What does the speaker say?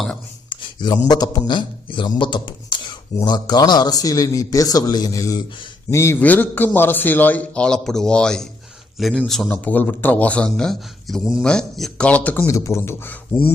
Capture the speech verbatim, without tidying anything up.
இது ரொம்ப தப்புங்க, இது ரொம்ப தப்பு. உனக்கான அரசியலை நீ பேசவில்லை எனில் நீ வெறுக்கும் அரசியலாய் ஆளப்படுவாய். லெனின் சொன்ன புகழ்பெற்ற வாசகங்க இது. உண்மை, எக்காலத்துக்கும் இது பொருந்தும். உங்.